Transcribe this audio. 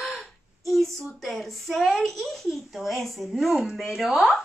Y su tercer hijito es el número...